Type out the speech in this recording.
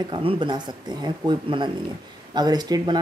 कानून बना सकते हैं, कोई मना नहीं है। अगर स्टेट बना।